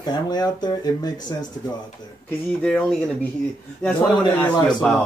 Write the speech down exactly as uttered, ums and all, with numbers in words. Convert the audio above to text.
Family out there, it makes sense to go out there. Because they're only gonna be here. That's what I want to ask you about.